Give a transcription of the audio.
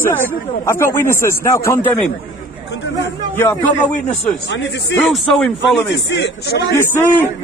I've got witnesses. Now condemn him. Yeah, I've got my witnesses. I need to see Who saw him follow me? You see?